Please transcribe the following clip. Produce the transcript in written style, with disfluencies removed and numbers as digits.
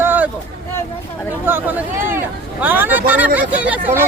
হইব। কোনো কিছুই না। তারা বেঁচে।